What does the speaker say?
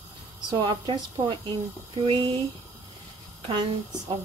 So I've just poured in 3 cans of